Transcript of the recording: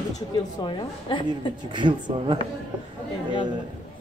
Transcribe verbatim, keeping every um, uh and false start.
Buçuk yıl sonra. Bir buçuk yıl sonra. Evet, Ee,